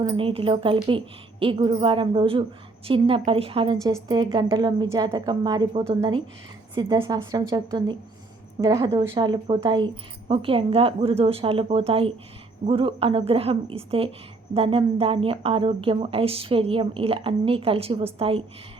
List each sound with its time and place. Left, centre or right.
0.0 s a woman's voice: centre